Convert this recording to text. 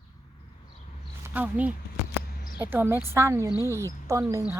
เอานี่ ไอตัวเม็ดสั้นอยู่นี่อีกต้นหนึ่งค่ะ